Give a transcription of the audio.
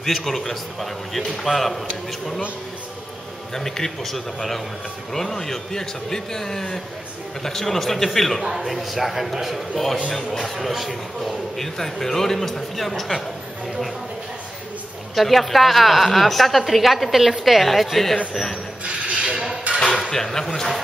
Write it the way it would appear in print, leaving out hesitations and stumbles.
Δύσκολο κρασί στην παραγωγή του, πάρα πολύ δύσκολο. Μια μικρή ποσότητα παράγουμε κάθε χρόνο, η οποία εξαντλείται μεταξύ γνωστών και φίλων. Δεν είναι ζάχαρη μέσα. Όχι, όχι. Είναι τα υπερόριμα σταφύλια μοσκάτο. Δηλαδή αυτά τα τριγάτε τελευταία, έτσι, τελευταία. Ναι. Τελευταία, να έχουν.